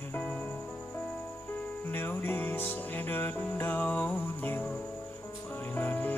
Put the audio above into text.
Nếu đi sẽ đớn đau nhiều vài lần.